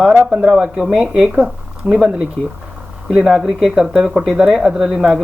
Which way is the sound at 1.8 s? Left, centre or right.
Right.